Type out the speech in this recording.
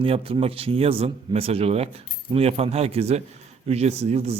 yaptırmak için yazın mesaj olarak. Bunu yapan herkese ücretsiz yıldız.